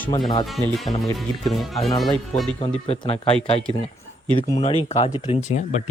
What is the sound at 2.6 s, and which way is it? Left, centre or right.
Speech, left.